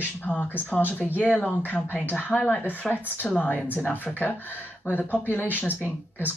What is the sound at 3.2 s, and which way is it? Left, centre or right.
Speech, centre.